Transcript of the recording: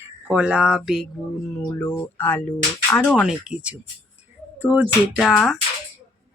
কলা, বেগুন, মূলো, আলু, আরও অনেক কিছু। তো যেটা।